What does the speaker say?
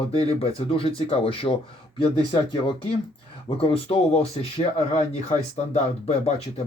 Моделі Б. Це дуже цікаво, що в 50-ті роки використовувався ще ранній Хай Стандарт Б. Бачите,